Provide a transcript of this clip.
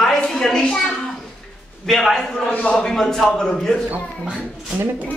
Weiß ich ja nicht. Wer weiß von euch überhaupt, wie man Zauberer wird?